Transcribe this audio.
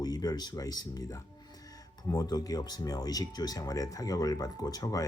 이별수가 있습니다. 부모 덕이 없으며 의식주 생활에 타격을 받고 처가에.